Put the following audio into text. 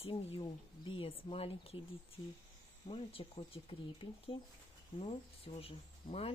Семью без маленьких детей. Мальчик хоть и крепенький, но все же маленький.